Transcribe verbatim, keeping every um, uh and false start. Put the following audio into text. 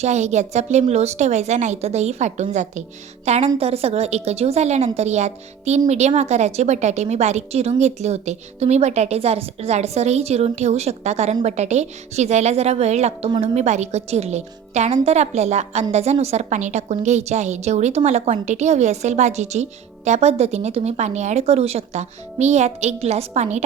आहे. गॅसचा फ्लेम लोच ठेवायचा, नाही तर दही फाटून जाते. त्यानंतर सगळं एकजीव झाल्यानंतर यात तीन मीडियम आकाराचे बटाटे मी बारीक चिरून घेतले होते. तुम्ही बटाटे जाड जाडसरही चिरून ठेवू शकता, कारण बटाटे शिजायला जरा वेळ लागतो म्हणून मी बारीकच चिरले. त्यानंतर आपल्याला अंदाजानुसार पाणी टाकून घ्यायचे आहे. जेवढी तुम्हाला क्वांटिटी हवी असेल भाजीची त्या पद्धतीने तुम्ही पाणी ॲड करू शकता. मी यात एक ग्लास पाणी.